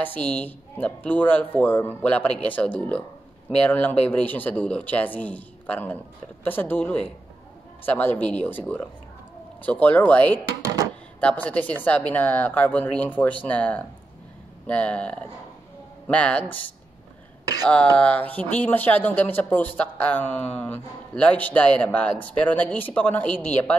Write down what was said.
Chassis na plural form, wala pa rin S sa dulo. Meron lang vibration sa dulo. Chassis. Parang ganun. Pero basta dulo eh. Some other video siguro. So, color white. Tapos ito yung sinasabi na carbon reinforced na mags. Hindi masyadong gamit sa Pro Stock ang large dia na mags. Pero nag-isip ako ng idea. Paano